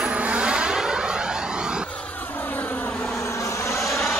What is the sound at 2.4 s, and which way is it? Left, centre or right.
Vehicle, left.